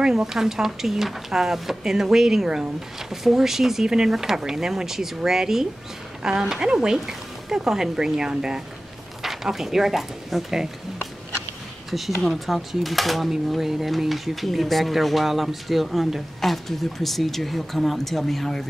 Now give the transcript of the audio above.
Will come talk to you in the waiting room before she's even in recovery. And then when she's ready and awake, they'll go ahead and bring you on back. Okay, be right back. Okay. So she's going to talk to you before I'm even ready. That means you can be back there while I'm still under. After the procedure, he'll come out and tell me how everything.